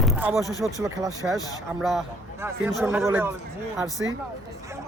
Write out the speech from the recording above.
অবশেষে হচ্ছিল খেলা শেষ, আমরা 3-0 গোলে হারছি।